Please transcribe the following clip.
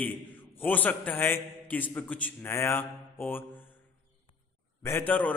हो सकता है कि इस पर कुछ नया और बेहतर और।